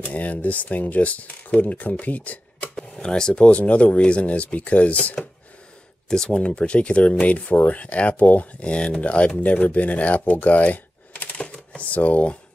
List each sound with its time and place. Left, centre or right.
0.0 s speech: left
2.7 s a sound: centre
3.4 s speech: left
6.0 s speech: centre; by 8.5 s left
8.5 s speech: left
11.3 s typewriter: left